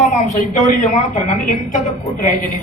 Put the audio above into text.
ಮಾಂಸ ಇದ್ದವರಿಗೆ ಮಾತ್ರ, ನಮಗೆ ಎಂಥದಕ್ಕೂ ಪ್ರಯೋಜನ ಇಲ್ಲ.